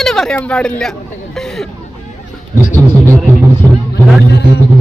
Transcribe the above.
പറയാൻ പാടില്ല. നിശ്ചിത സമയത്ത് മത്സരം.